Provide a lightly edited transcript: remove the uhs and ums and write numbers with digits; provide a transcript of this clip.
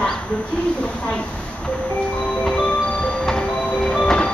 ご注意ください。